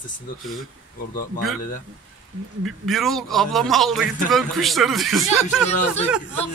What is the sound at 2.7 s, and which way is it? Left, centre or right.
A man's voice, centre.